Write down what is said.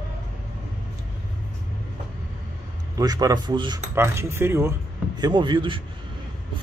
Dois parafusos, parte inferior, removidos.